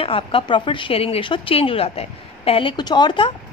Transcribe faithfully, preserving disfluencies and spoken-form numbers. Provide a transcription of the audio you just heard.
आपका profit sharing ratio change हो जाता है। पहले कुछ और था।